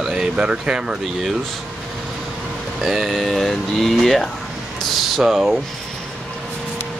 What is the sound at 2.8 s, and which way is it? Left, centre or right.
Speech, centre.